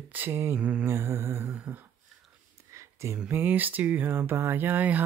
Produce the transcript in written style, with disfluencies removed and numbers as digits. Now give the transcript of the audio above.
Betinget. Det mest dyrebare jeg.